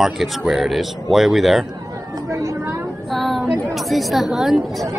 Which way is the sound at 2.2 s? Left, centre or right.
Right.